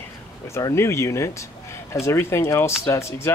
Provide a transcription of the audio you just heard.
With our new unit, has everything else that's exactly.